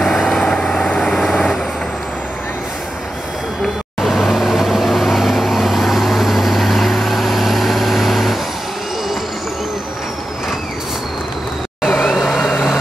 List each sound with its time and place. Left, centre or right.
0.0 s vehicle: centre
4.0 s vehicle: centre
11.8 s vehicle: centre